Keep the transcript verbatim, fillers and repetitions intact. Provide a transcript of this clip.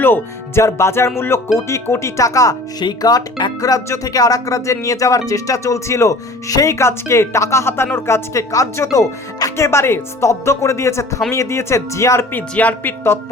যার বাজার মূল্য কোটি কোটি টাকা, সেই কাঠ এক রাজ্য থেকে আর এক রাজ্যে নিয়ে যাওয়ার চেষ্টা চলছিল। সেই কাজকে, টাকা হাতানোর কাজকে কার্যত একেবারে স্তব্ধ করে দিয়েছে, থামিয়ে দিয়েছে জিআরপি। জিআরপির তৎপর।